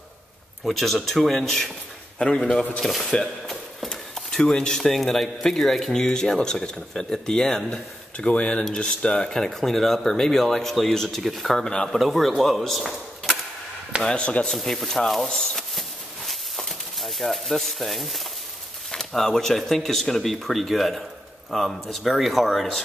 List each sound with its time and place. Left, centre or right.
0.7 s speech: centre
2.8 s speech: centre
3.9 s speech: centre
8.2 s speech: left; by 11.6 s centre
11.6 s speech: centre
11.9 s speech: centre
14.0 s speech: left
14.5 s speech: centre
16.3 s a sound: centre
18.9 s speech: centre